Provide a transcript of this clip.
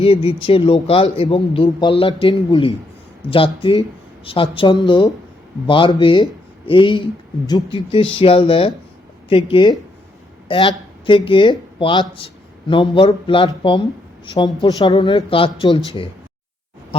দিচ্ছে লোকাল এবং দূরপাল্লার ট্রেনগুলি। যাত্রী স্বাচ্ছন্দ্য বাড়বে এই যুক্তিতে শিয়ালদহ থেকে 1 থেকে 5 নম্বর প্ল্যাটফর্ম সম্প্রসারণের কাজ চলছে।